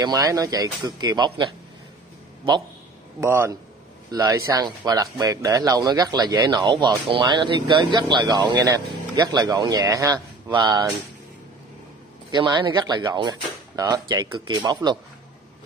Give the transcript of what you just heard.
Cái máy nó chạy cực kỳ bốc nha, bốc bền, lợi xăng và đặc biệt để lâu nó rất là dễ nổ, và con máy nó thiết kế rất là gọn nha nè, rất là gọn nhẹ ha, và cái máy nó rất là gọn nha. Đó, chạy cực kỳ bốc luôn.